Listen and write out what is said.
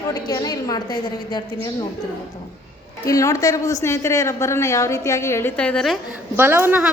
ಚಟುವಟಿಕೆಯನ್ನು ಇಲ್ಲಿ ಮಾಡ್ತಾ ಇದ್ದಾರೆ ವಿದ್ಯಾರ್ಥಿನಿಯರು, ನೋಡ್ತಿರ್ಬೋದು. ಇಲ್ಲಿ ನೋಡ್ತಾ ಇರ್ಬೋದು ಸ್ನೇಹಿತರೆ, ರಬ್ಬರನ್ನು ಯಾವ ರೀತಿಯಾಗಿ ಎಳಿತಾ ಇದ್ದಾರೆ, ಬಲವನ್ನು.